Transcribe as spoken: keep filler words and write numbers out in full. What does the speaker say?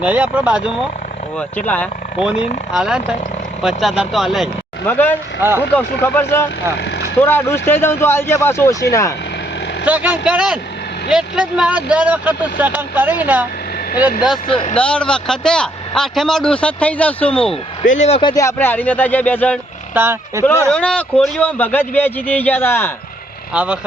નહીં આપણો બાજુમાં. ઓવે, કેટલા આયા? ફોન આલે ને તઈ પચાસ હજાર તો આલે. હા. મગન, હું કહું છું ખબર છે? હા. થોડા ડૂસ થઈ જાઉં તો આલજે પાછો ઓછીના. સગન કરે ને એટલે જ મારા દર વખત સગન કરી ને એટલે દસ દર વખતે આઠેમાં ડૂસ જ થઈ જશું હું. પેલી વખતે આપણે હારી નતા ગયા બે જણ? તાર પેલો રહ્યો ને ખોરીઓ ભગત બે જીતી ગયા તા. આ વખત.